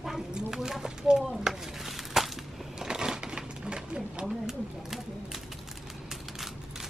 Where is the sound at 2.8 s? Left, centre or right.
Centre.